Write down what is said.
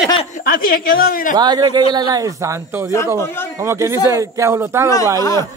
Así se quedó, mira. Va a creer que ella la el santo Dios, como quien dice que ajolotado, va.